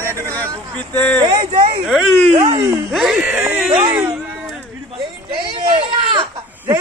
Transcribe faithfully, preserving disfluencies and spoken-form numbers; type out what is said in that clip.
జై జై.